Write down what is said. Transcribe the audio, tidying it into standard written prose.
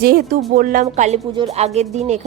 যেহেতু বললাম কালী পুজোর আগের দিন।